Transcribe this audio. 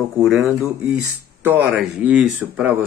Procurando storage, isso, para você.